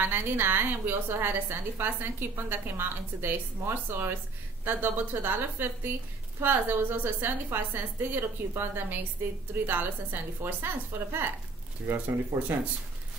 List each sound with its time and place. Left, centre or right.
0.0 s a woman's voice: right
11.9 s a woman's voice: right